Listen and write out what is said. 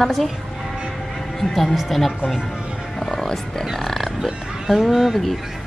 Apa sih? Tentang stand up comedy. Oh, stand up. Oh, begitu.